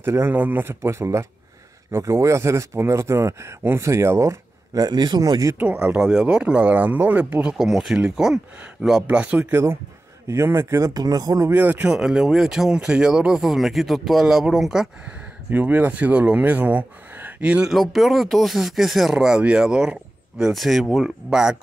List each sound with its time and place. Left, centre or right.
0.0 s speech: right
4.8 s speech: right
5.9 s speech: centre
7.4 s speech: centre
9.0 s speech: centre
9.5 s speech: right
10.9 s speech: right
11.5 s speech: centre
15.5 s speech: right
17.7 s speech: centre